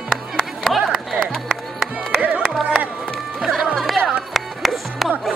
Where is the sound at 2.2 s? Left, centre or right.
Right.